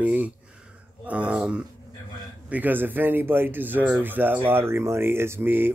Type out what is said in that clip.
Me. Because if anybody deserves that lottery money, it's me.